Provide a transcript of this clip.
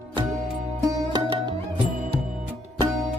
(no speech)